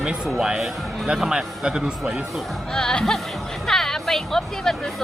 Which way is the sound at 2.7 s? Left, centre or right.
Centre.